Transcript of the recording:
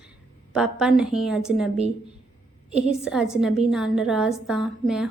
پاپا نہیں، اجنبی۔ اس اجنبی نال ناراض تاں میں۔